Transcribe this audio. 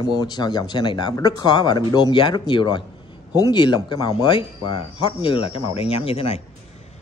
Mua sau dòng xe này đã rất khó và đã bị đôn giá rất nhiều rồi, huống gì là một cái màu mới và hot như là cái màu đen nhám như thế này.